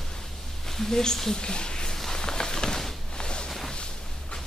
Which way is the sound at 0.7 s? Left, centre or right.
Centre.